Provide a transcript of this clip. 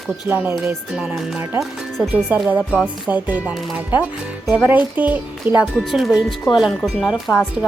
కుచ్చులు అనేది వేస్తున్నాను అనమాట. సో చూసారు కదా, ప్రాసెస్ అయితే ఇదనమాట. ఎవరైతే ఇలా కుచ్చులు వేయించుకోవాలనుకుంటున్నారో ఫాస్ట్గా.